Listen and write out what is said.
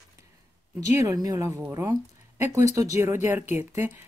Giro il mio lavoro e questo giro di archette.